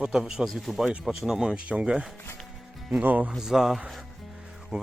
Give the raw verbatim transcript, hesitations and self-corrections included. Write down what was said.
Kwota wyszła z YouTube'a, już patrzę na moją ściągę. No za